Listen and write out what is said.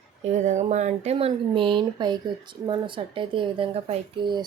ఈ విధంగా అంటే మనకి మెయిన్ పైకి వచ్చి మనం షర్ట్ అయితే ఏ విధంగా పైకి.